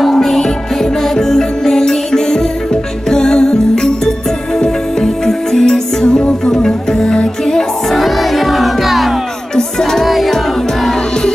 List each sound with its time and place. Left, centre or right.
0.1 s music: centre
8.0 s music: centre
9.6 s music: centre
10.0 s music: centre